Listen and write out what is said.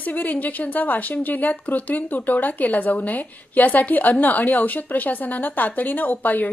Remdesivir इंजेक्शनचा वाशिम जिल्ह्यात कृत्रिम तुटवडा केला जाऊ नये यासाठी अन्न आणि औषध प्रशासनानं तातडीनं उपाययोजना.